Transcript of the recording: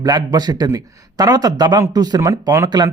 Block buster hit అయింది. తర్వాత దబాంగ్ 2 సినిమాని పవన్ కళ్యాణ్.